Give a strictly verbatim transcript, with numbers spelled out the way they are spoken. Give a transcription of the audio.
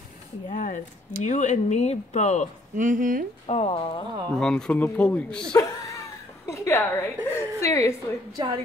Yes, you and me both. Mm-hmm. Aww. Run from the police. Yeah, right? Seriously. Johnny.